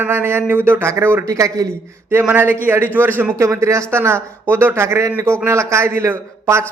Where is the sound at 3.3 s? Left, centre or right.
Right.